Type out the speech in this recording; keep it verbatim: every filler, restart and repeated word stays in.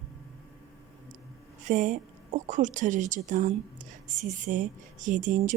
Ve o kurtarıcıdan sizi yedinci.